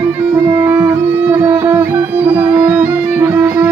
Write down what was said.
(no speech)